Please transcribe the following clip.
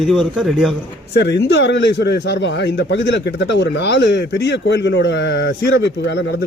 நிதி ஒதுக்க ரெடியாகிறோம். சார், இந்து அறநிலையத்துறை சார்பாக இந்த பகுதியில் கிட்டத்தட்ட ஒரு 4 பெரிய கோயில்களோட சீரமைப்பு வேலை நடந்து.